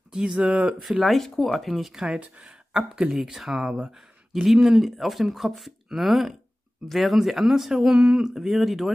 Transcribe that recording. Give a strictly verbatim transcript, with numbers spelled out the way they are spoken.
Diese vielleicht Co-Abhängigkeit abgelegt habe. Die Liebenden auf dem Kopf, ne? Wären sie andersherum, wäre die